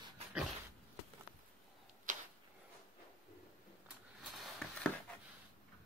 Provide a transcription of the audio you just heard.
Okay.